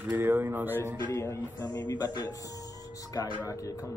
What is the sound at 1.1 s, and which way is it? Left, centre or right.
Speech, left.